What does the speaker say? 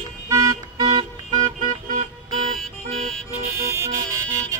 (no speech)